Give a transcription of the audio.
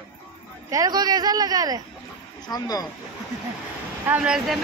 तेरे को कैसा लगा रे? शानदार। हम रास्ते में।